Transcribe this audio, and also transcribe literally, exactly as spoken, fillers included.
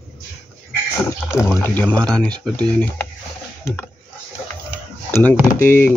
Oh, itu dia marah nih sepertinya nih. Tenang kepiting.